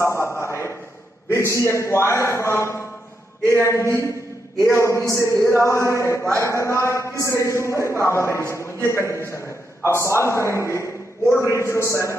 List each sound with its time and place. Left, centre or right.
0.0 s a sound: left
1.3 s a man's voice: left
4.6 s a man's voice: left